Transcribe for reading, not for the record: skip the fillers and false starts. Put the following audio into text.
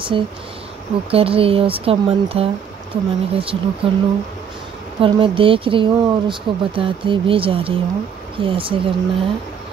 से वो कर रही है, उसका मन था तो मैंने कहा चलो कर लो, पर मैं देख रही हूँ और उसको बताती भी जा रही हूँ कि ऐसे करना है।